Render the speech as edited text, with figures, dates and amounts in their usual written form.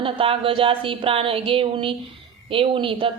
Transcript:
म्हणता गजासी प्राण घेऊनी येऊनी.